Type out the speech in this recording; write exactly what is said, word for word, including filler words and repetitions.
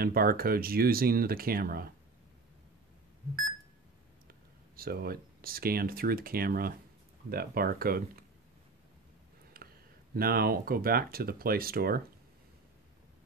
Barcodes using the camera. So it scanned through the camera that barcode. Now I'll go back to the Play Store.